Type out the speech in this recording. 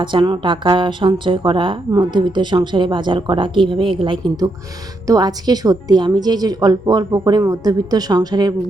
বাঁচানো, টাকা সঞ্চয় করা, মধ্যবিত্ত সংসারে বাজার করা কীভাবে, এগুলাই কিন্তু। তো আজকে সত্যি আমি যে অল্প অল্প করে মধ্যবিত্ত সংসারের।